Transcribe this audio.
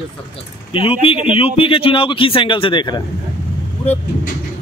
UP के चुनाव को किस एंगल से देख रहे हैं? पूरे।